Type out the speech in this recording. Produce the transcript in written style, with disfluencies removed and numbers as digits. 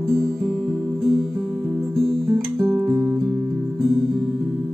(no speech)